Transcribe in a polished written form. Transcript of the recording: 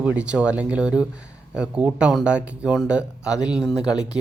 പിടിച്ചോ അല്ലെങ്കിൽ ഒരു കൂട്ടം ഉണ്ടാക്കിക്കൊണ്ട് അതിൽ നിന്ന് കളിക്കുകയോ.